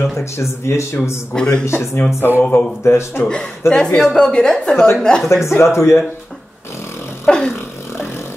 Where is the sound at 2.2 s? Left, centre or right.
Left.